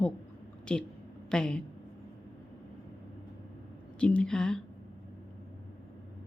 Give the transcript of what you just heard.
6 7 8 จิ้มนะคะ